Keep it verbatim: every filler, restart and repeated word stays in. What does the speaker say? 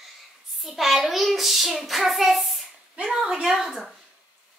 C'est pas Halloween, je suis une princesse. Mais non, regarde.